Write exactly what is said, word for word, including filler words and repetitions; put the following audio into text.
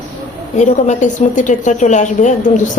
এরকম একটা smoothie texture চলে আসবে, একদম।